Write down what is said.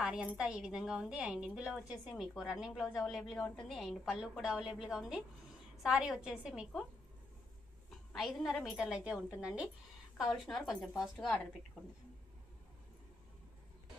Sorry అంతా ఈ విధంగా ఉంది. అండ్ ఇందులో వచ్చేసి మీకు రన్నింగ్ బ్లౌజ్ అవైలబుల్గా ఉంటుంది. అండ్ పళ్ళు కూడా అవైలబుల్గా ఉంది. సారీ వచ్చేసి మీకు 5.5 మీటర్లు అయితే ఉంటుందండి. కావాల్సిన వారు కొంచెం ఫాస్ట్గా ఆర్డర్ పెట్టుకోండి.